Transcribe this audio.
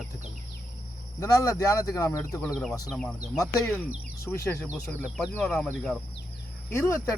வாழ்த்துக்கள். இந்த நாளில் தியானத்துக்கு நாம் எடுத்துக்கொள்கிற வசனமானது மத்தேயுவின் சுவிசேஷ புஸ்தகத்தில் 11ஆம் அதிகாரம் 28.